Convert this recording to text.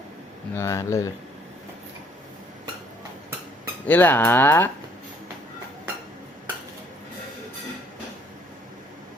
હા, લઈ લે. એલા હા.